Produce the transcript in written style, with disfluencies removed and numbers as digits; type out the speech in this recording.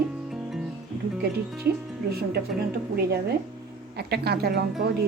ঢুকে দিচ্ছি, রসুনটা পর্যন্ত পুড়ে যাবে। একটা কাঁচা লঙ্কাও দিয়ে।